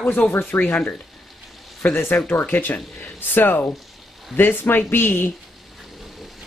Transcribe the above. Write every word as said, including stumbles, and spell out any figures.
Was over three hundred for this outdoor kitchen. So this might be